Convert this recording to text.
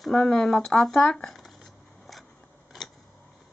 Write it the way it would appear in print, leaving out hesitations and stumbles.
Mamy Match Attax.